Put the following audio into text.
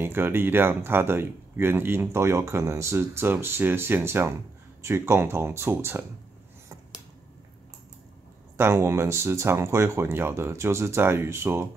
一个力量，它的原因都有可能是这些现象去共同促成。但我们时常会混淆的，就是在于说，